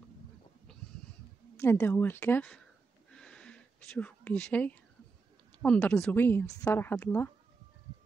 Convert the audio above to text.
هذا هو الكهف، شوفوا كي جاي، منظر زوين الصراحة الله.